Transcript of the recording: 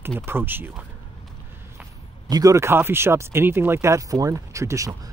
approach you. You go to coffee shops, anything like that, foreign, traditional.